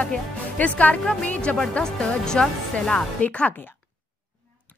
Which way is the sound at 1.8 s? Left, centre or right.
Centre.